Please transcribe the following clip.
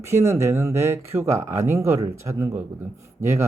P는 되는데 Q가 아닌 거를 찾는 거거든. 얘가.